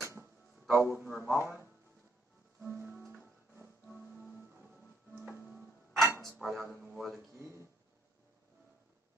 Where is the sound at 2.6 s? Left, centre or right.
Right.